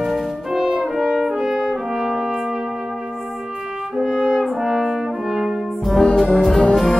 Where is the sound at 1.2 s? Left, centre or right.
Right.